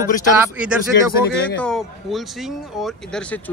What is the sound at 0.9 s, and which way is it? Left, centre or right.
Speech, left.